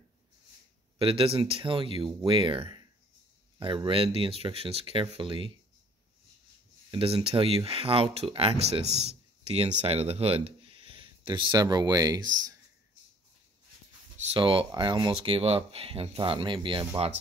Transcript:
But it doesn't tell you where. I read the instructions carefully. It doesn't tell you how to access the inside of the hood. There's several ways. So I almost gave up and thought maybe I bought